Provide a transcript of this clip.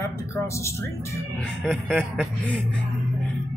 Across the street.